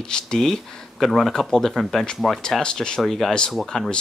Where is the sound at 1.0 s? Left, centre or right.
Centre.